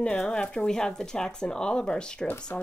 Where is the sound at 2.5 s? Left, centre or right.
Left.